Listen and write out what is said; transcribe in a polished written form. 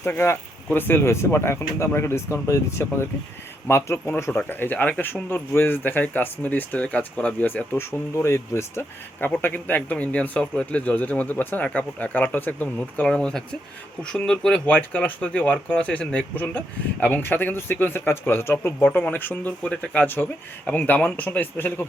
টাকা করে সেল হয়েছে, বাট এখন কিন্তু আমরা একটা ডিসকাউন্ট প্রাইসে দিচ্ছি আপনাদেরকে মাত্র 1500 টাকা। এই যে আরেকটা সুন্দর ড্রেস দেখাই, কাশ্মীরি স্টাইলের কাজ করা বিয়াস, এত সুন্দর এই ড্রেসটা। কাপড়টা কিন্তু একদম Indian soft weightless জর্জেটের মধ্যে পাচ্ছেন। আর কাপড় কালারটা হচ্ছে একদম নুট কালারের মধ্যে থাকছে। খুব সুন্দর করে হোয়াইট কালার সুতো দিয়ে ওয়ার্ক করা আছে এসে নেক পোর্শনটা, এবং সাথে কিন্তু সিকোয়েন্সের কাজ করা আছে। Top to bottom অনেক সুন্দর করে একটা কাজ হবে, এবং দামান পোর্শনটা স্পেশালি খুব।